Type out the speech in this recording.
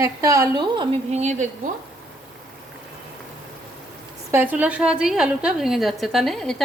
একটা আলু আমি ভেঙে দেখব, স্প্যাচুলার সাহায্যেই আলুটা ভেঙে যাচ্ছে, তাহলে এটা